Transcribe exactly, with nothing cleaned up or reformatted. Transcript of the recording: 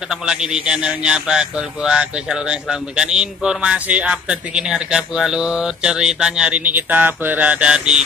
Ketemu lagi di channelnya Bakul Buah Agus, yang selalu memberikan informasi update begini harga buah lur. Ceritanya hari ini kita berada di